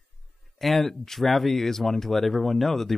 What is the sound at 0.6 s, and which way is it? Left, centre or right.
Speech, centre.